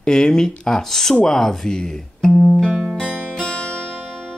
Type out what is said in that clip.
M, A, suave.